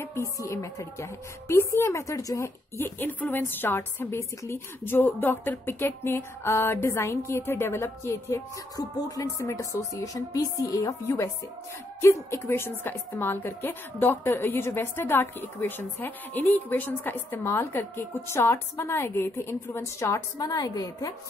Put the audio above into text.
PCA method क्या है? PCA method जो है ये इन्फ्लुएंस चार्ट्स हैं बेसिकली, जो डॉक्टर पिकेट ने डिजाइन किए थे, डेवलप किए थे through Portland Cement Association PCA of USA। किन इक्वेशंस का इस्तेमाल करके डॉक्टर ये जो वेस्टरगार्ड की इक्वेशंस हैं, इन्हीं इक्वेशंस का इस्तेमाल करके कुछ चार्ट्स बनाए गए थे, इन्फ्लुएंस चार्ट्स बनाए गए थे।